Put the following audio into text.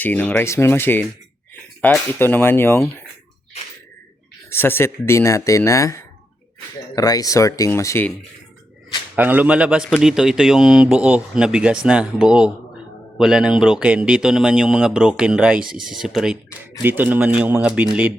Ng rice mill machine. At ito naman yung sa set din natin na rice sorting machine. Ang lumalabas po dito, ito yung buo na bigas na, buo. Wala nang broken. Dito naman yung mga broken rice, isi-separate. Dito naman yung mga binlid.